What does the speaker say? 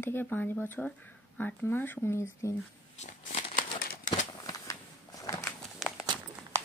থেকে 5 বছর 8 মাস 19 দিন।